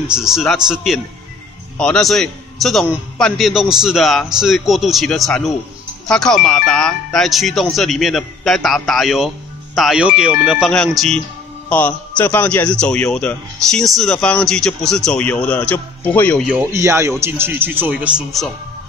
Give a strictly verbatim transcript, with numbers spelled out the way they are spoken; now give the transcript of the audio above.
子式，它吃电的。哦，那所以这种半电动式的啊，是过渡期的产物，它靠马达来驱动这里面的，来打打油，打油给我们的方向机。哦，这个方向机还是走油的，新式的方向机就不是走油的，就不会有油，液压油进去去做一个输送。